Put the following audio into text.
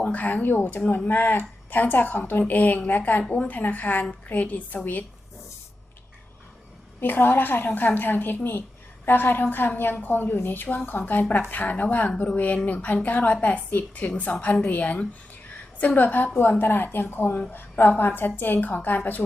คงค้างอยู่จำนวนมาก ทั้งจากของตนเองและการอุ้มธนาคารเครดิตสวิส วิเคราะห์ราคาทองคำทางเทคนิค ราคาทองคำยังคงอยู่ในช่วงของการปรับฐานระหว่างบริเวณ 1,980 ถึง 2,000 เหรียญ ซึ่งโดยภาพรวมตลาดยังคงรอความชัดเจนของการประชุม